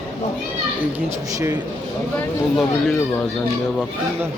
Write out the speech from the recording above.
İlginç bir şey olabiliyor bazen diye baktım da.